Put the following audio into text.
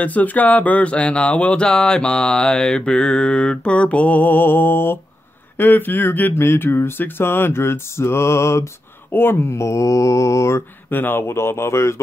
Subscribers and I will dye my beard purple. If you get me to 600 subs or more, then I will dye my face.